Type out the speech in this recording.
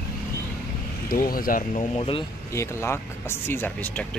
2009 model, 1,80,000 इस tractor.